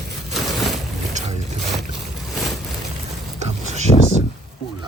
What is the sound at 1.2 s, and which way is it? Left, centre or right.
Vehicle, right.